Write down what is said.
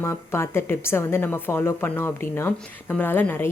நம்ம பார்த்த டிப்ஸை வந்து நம்ம ஃபாலோ பண்ணோம் அப்படின்னா நம்மளால் நிறைய.